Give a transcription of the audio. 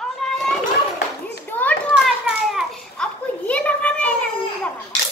और आया ये दो ठो आया है। आपको ये लगाना है या ये लगाना है?